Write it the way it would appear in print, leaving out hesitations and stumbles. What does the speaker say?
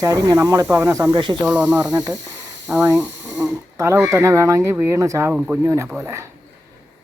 ചരിഞ്ഞ് നമ്മളിപ്പോൾ അവനെ സംരക്ഷിച്ചോളൂ എന്ന് പറഞ്ഞിട്ട് അവൻ തല കുത്തനെ വേണമെങ്കിൽ വീണ് ചാവും കുഞ്ഞുവിനെ പോലെ.